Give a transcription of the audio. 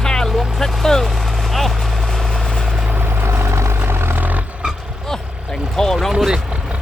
ท่าหลวงแทรกเตอร์ เอา แต่งท่อน้องดูดิ